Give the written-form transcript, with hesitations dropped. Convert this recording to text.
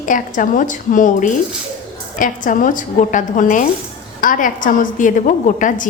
1 চামচ মৌরি, 1 চামচ গোটা ধনে আর 1 চামচ দিয়ে দেব গোটা জিরে।